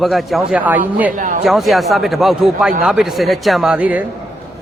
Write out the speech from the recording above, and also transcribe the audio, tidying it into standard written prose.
ဘက်ကကျောင်းဆရာအာကြီးနဲ့ကျောင်းဆရာစားပစ်တပေါက်ထိုးပိုက်9ပေ30နဲ့ကြံပါသေးတယ်။